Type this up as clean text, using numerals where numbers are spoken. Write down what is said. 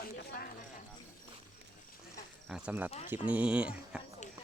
สำหรับคลิปนี้